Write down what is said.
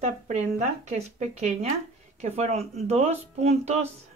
Esta prenda que es pequeña, que fueron dos puntos.